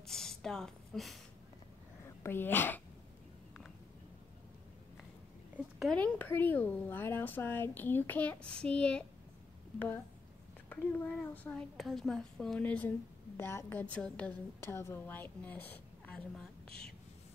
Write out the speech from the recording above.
Stuff. But yeah. It's getting pretty light outside. You can't see it, but it's pretty light outside because my phone isn't that good, so it doesn't tell the lightness as much.